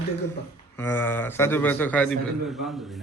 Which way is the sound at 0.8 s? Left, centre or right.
Centre.